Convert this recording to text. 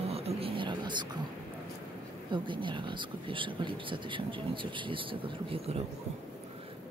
Eugenia Ravasco. Eugenia Ravasco 1 lipca 1932 roku.